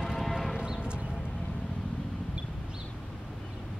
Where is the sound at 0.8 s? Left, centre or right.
Right.